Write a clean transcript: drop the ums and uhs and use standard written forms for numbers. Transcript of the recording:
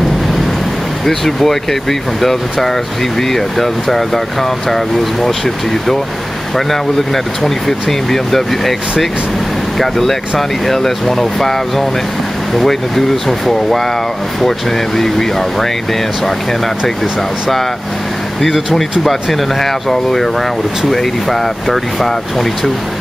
This is your boy KB from Dubs and Tires TV at dubsandtires.com. Tires, wheels, more shipped to your door. Right now we're looking at the 2015 BMW X6. Got the Lexani LS105s on it. Been waiting to do this one for a while. Unfortunately, we are rained in, so I cannot take this outside. These are 22 by 10 and a half all the way around with a 285 35 22.